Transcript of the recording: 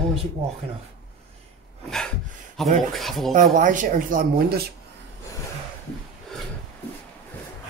How is it walking off? Have a look, have a look. Why is it out of them windows?